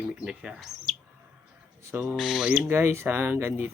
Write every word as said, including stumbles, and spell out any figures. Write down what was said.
Na siya. So, ayun guys, hanggang dito.